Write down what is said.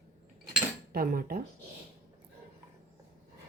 టమాటా.